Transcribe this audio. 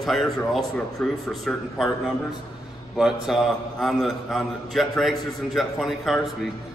Tires are also approved for certain part numbers, but on the jet dragsters and jet funny cars, we